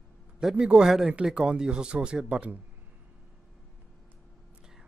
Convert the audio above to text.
Let me go ahead and click on the Associate button.